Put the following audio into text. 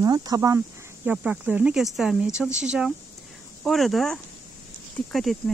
Taban yapraklarını göstermeye çalışacağım. Orada dikkat etme.